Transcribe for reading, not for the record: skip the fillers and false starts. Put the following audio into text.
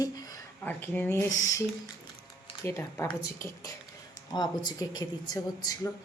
আর কিনে নিয়ে এসেছি এটা বাবুচি কেক। বাবুচি কেক খেতে ইচ্ছে করছিলো।